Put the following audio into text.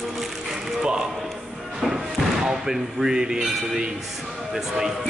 But I've been really into these this week.